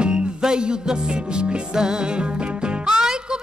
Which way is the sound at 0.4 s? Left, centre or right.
Right.